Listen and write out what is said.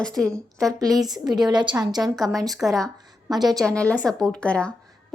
असतील तर प्लीज व्हिडिओला छान छान कमेंट्स करा, माझ्या चॅनलला सपोर्ट करा.